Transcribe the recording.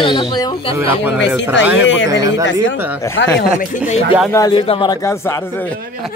No podemos casar. Un besito ahí de felicitación. Va, viejo, un besito ahí. Ya anda lista para casarse.